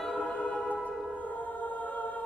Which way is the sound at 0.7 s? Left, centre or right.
Left.